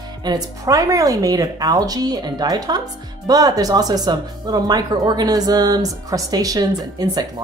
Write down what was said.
And it's primarily made of algae and diatoms, but there's also some little microorganisms, crustaceans, and insect larvae.